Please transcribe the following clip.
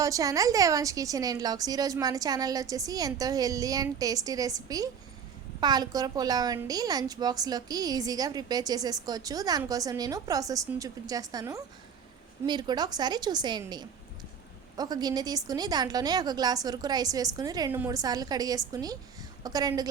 Channel Devansh kitchen and vlogs. ఈరోజు మన ఛానల్లో వచ్చేసి ఎంతో healthy and tasty recipe పాలకూర పులావ్ అండి. లంచ్ బాక్స్లోకి ఈజీగా ప్రిపేర్ చేసేసుకోవచ్చు. దానికోసం నేను ప్రాసెస్ని చూపించేస్తాను, మీరు కూడా ఒకసారి చూసేయండి. ఒక గిన్నె తీసుకుని దాంట్లోనే ఒక గ్లాస్ వరకు రైస్ వేసుకుని 2-3 సార్లు కడిగేసుకుని ఒక 2